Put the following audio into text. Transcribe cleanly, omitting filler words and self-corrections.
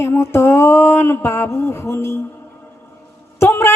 মতন বাবু হুনি তোমরা।